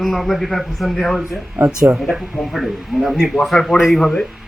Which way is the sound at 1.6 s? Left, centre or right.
Right.